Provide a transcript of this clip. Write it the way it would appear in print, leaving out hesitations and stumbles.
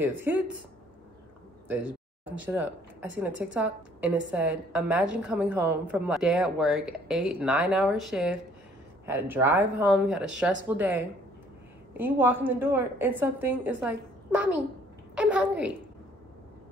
Kids, they just f***ing shit up. I seen a TikTok and it said, imagine coming home from like day at work, 8-9 hour shift, had to drive home, you had a stressful day, and you walk in the door and something is like, "Mommy, I'm hungry."